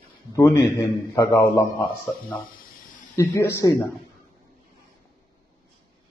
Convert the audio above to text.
Tuni hin lhagao lam hahsatna ipi aseina?